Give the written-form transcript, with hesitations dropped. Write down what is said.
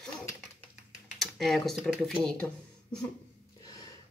Questo è proprio finito.